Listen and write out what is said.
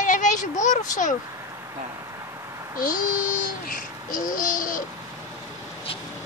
Hij wezen boor of zo. Nee.